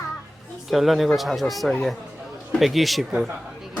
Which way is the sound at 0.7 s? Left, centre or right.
Centre.